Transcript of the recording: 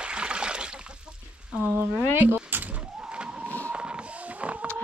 All right.